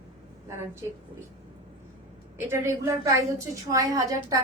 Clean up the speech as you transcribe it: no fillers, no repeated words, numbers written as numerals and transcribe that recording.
দাঁড়ান চেক করি। এটা রেগুলার প্রাইস হচ্ছে 6000 টাকা।